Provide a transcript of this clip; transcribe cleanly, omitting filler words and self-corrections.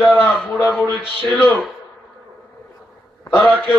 যারা বুড়া বুড়ি ছিল তারা কেউ।